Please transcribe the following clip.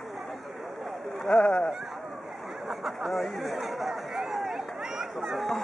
ああ、いいね。